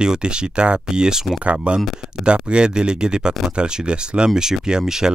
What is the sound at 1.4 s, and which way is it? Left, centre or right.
Speech, right.